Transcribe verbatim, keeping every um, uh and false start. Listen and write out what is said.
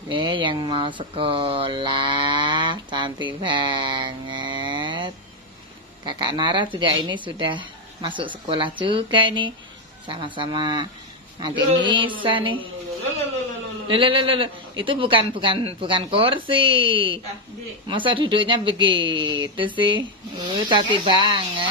Ini yang mau sekolah, cantik banget. Kakak Nara juga ini sudah masuk sekolah juga ini. Sama-sama adik Nisa nih. Loh, loh, loh, loh, itu bukan bukan bukan kursi. Masa duduknya begitu sih? Uh, cantik banget.